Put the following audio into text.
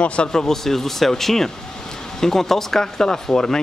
Mostrado pra vocês do Celtinha, sem contar os carros que tá lá fora, né?